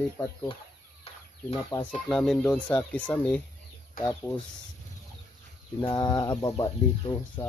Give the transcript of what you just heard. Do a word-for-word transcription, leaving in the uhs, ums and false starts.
Lipat ko. Pinapasok namin doon sa kisame, tapos pinababa dito sa